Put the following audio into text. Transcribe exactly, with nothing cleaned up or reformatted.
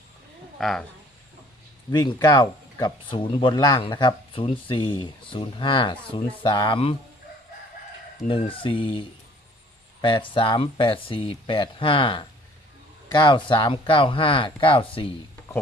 อ่า วิ่ง เก้า กับ ศูนย์ บนล่างนะครับ ศูนย์ สี่ ศูนย์ ห้า ศูนย์ สาม หนึ่ง สี่ แปด สาม แปด สี่ แปด ห้า เก้า สาม เก้า ห้า เก้า สี่